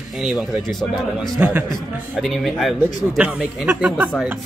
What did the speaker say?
Any of them because I drew so bad. I won Stardust. I didn't even. I literally did not make anything besides.